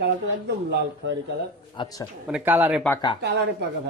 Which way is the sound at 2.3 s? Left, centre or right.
Centre.